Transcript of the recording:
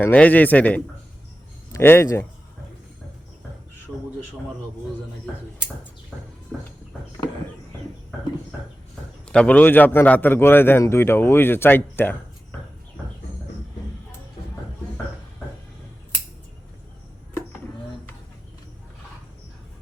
এই যে এই সাইডে, এই যে। সবুজের সমারোহ, বোঝা না কিছুই। তারপর ওই যে আপনার হাতের গোড়ায় দেখেন দুইটা, ওই যে চারটা।